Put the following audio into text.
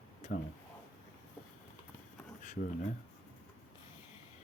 Tamam. Şöyle.